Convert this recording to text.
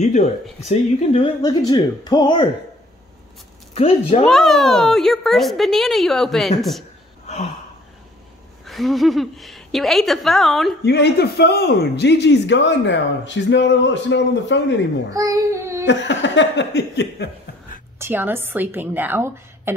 You do it. See, you can do it. Look at you. Pull hard. Good job. Whoa, your first banana you opened. You ate the phone. You ate the phone. Gigi's gone now. She's not on the phone anymore. Tiana's sleeping now, and